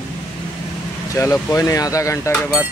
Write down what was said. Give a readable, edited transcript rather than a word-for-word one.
चलो कोई नहीं, आधा घंटा के बाद।